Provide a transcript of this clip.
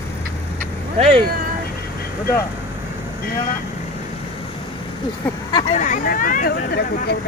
ಏಯ್ ಬುದ್ಧ.